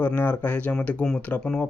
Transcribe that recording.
अर्क आहे, ज्यामध्ये गोमूत्र आपण वापरतो.